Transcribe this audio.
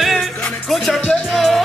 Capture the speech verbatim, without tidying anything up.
Coach.